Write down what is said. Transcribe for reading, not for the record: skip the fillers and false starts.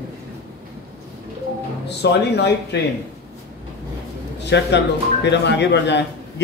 Solenoid train check कर लो, फिर हम आगे बढ़ जाएं।